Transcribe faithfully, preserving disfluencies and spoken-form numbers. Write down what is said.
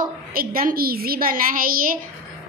एकदम इजी बना है ये।